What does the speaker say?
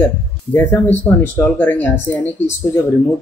जैसे हम इसको अनइंस्टॉल करेंगे यहाँ से, यानी कि इसको जब रिमूव